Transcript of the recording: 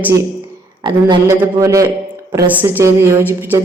അത് നല്ലതുപോലെ പ്രസ് ചെയ്ത് യോജിപ്പിച്ച.